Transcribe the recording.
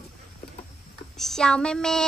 小妹妹。